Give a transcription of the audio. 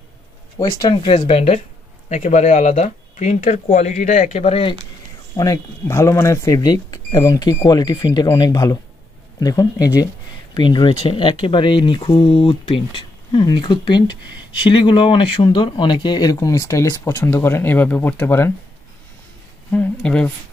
Western craze ব্র্যান্ডের, একেবারে আলাদা। প্রিন্টের কোয়ালিটিটা একেবারে অনেক ভালো মানের ফেব্রিক এবং কি কোয়ালিটি প্রিন্টের অনেক ভালো। দেখুন এই যে প্রিন্ট রয়েছে, একেবারে নিখুঁত প্রিন্ট, নিখুঁত প্রিন্ট। শিলিগুলোও অনেক সুন্দর। অনেকে এরকম স্টাইলিশ পছন্দ করেন, এভাবে পরতে পারেন। এভাবে।